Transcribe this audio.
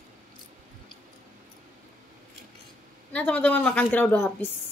Nah teman-teman, makan Tira udah habis.